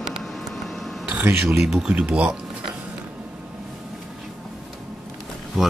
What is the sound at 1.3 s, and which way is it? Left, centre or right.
Speech, right.